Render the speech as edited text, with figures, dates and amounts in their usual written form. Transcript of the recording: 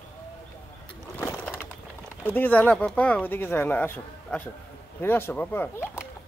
ওদিকে যায় না পাপা, ওদিকে যায় না, আসো আসো, ফিরে আসো পাপা।